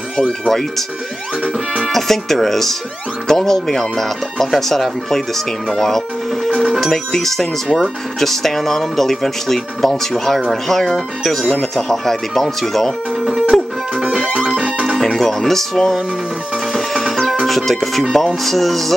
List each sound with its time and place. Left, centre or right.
0.5 s speech: centre
1.9 s speech: centre
6.5 s speech: right
6.8 s speech: centre
13.5 s music: centre
13.9 s music: right
15.0 s speech: centre
17.5 s speech: centre